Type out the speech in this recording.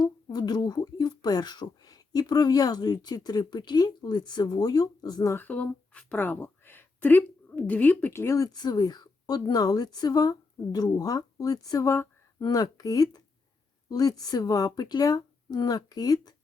В другу і в першу. І пров'язую ці три петлі лицевою з нахилом вправо. Дві петлі лицевих, одна лицева, друга лицева, накид, лицева петля, накид.